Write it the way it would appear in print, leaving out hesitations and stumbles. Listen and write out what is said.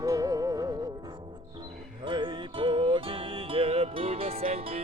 Гей, повіє буйнесенький.